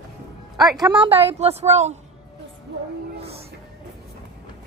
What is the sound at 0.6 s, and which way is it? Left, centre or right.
A woman's voice, centre.